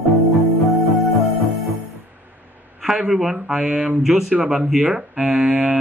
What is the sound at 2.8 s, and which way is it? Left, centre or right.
Speech, centre.